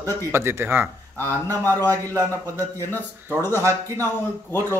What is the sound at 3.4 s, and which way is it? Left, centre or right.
Speech, left.